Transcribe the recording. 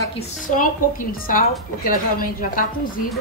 Aqui só um pouquinho de sal, porque ela realmente já tá cozida.